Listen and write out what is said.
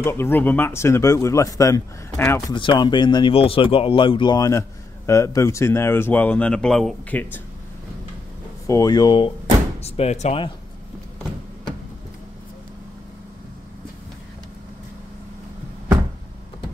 Got the rubber mats in the boot, we've left them out for the time being. Then you've also got a Loadliner boot in there as well, and then a blow-up kit for your spare tyre.